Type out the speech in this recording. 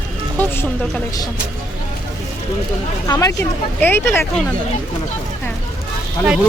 খুব সুন্দর কালেকশন। আমার কিন্তু এইটা দেখাও না তুমি। হ্যাঁ।